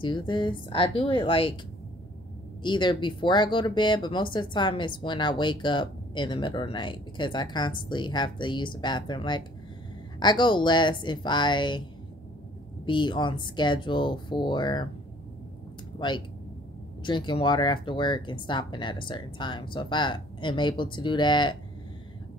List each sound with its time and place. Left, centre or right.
0.0 s speech: left
2.6 s speech: centre
12.8 s speech: left
17.0 s speech: centre